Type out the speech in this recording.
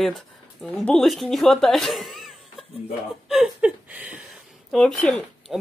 Булочки не хватает. Да. В общем,